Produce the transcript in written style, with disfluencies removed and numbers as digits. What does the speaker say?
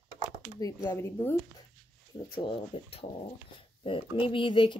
Bleep blabbity bloop. He looks a little bit tall, but maybe they could